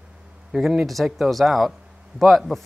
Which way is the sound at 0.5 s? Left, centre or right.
Centre.